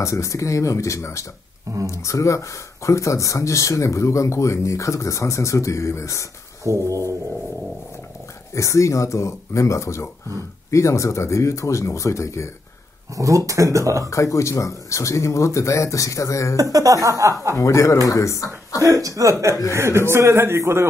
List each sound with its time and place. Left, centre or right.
0.0 s speech: left
6.6 s speech: right
8.5 s speech: left
13.1 s speech: right
14.1 s speech: left
16.5 s speech: right
17.6 s speech: left
18.8 s speech: right
19.7 s a man's voice: right